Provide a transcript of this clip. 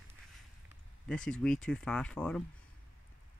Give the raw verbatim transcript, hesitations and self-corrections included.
This is way too far for him.